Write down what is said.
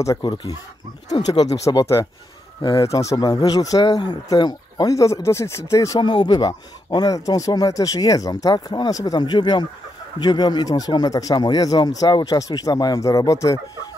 Te kurki. W tym tygodniu w sobotę tą słomę wyrzucę. Oni dosyć tej słomy ubywa. One tą słomę też jedzą, tak? One sobie tam dziubią, dziubią i tą słomę tak samo jedzą. Cały czas coś tam mają do roboty.